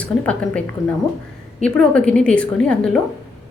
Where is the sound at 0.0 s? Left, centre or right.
Centre.